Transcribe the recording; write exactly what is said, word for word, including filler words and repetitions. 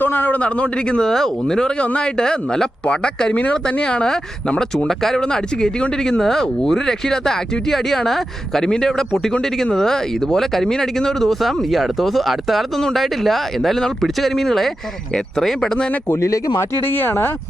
ാണ് ഇവിടെ നടന്നുകൊണ്ടിരിക്കുന്നത്. ഒന്നിനു പുറകെ ഒന്നായിട്ട് നല്ല പട കരിമീനുകൾ തന്നെയാണ് നമ്മുടെ ചൂണ്ടക്കാർ ഇവിടെ നിന്ന് അടിച്ച് കയറ്റിക്കൊണ്ടിരിക്കുന്നത്. ഒരു രക്ഷയില്ലാത്ത ആക്ടിവിറ്റി അടിയാണ് കരിമീന്റെ ഇവിടെ പൊട്ടിക്കൊണ്ടിരിക്കുന്നത്. ഇതുപോലെ കരിമീൻ അടിക്കുന്ന ഒരു ദിവസം ഈ അടുത്ത ദിവസം അടുത്ത കാലത്തൊന്നും ഉണ്ടായിട്ടില്ല. എന്തായാലും നമ്മൾ പിടിച്ച കരിമീനുകളെ എത്രയും പെട്ടെന്ന് തന്നെ കൊല്ലിലേക്ക് മാറ്റിയിടുകയാണ്.